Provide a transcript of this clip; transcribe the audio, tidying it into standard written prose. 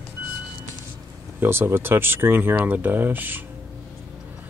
You also have a touch screen here on the dash.